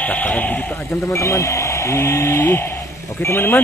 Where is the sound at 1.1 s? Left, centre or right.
Left.